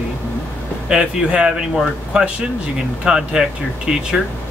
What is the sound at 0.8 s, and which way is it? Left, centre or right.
Speech, centre.